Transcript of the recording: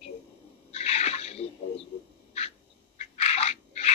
(no speech)